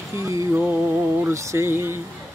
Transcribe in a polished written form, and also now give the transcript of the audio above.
की ओर से।